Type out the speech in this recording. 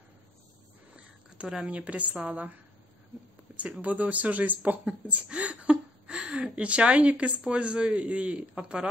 Которая мне прислала. Буду всю жизнь помнить. И чайник использую, и аппарат.